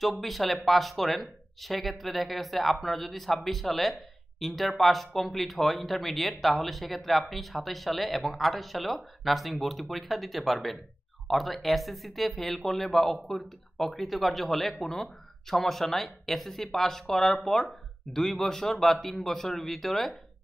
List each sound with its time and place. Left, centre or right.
0.0 s speech: centre